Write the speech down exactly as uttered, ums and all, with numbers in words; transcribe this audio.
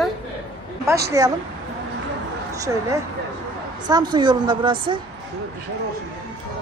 Başlayalım. Şöyle. Samsun yolunda burası.